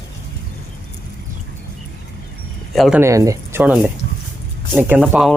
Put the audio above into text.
వెళ్తున్నాయండి చూడండి. నేను కింద పాములు.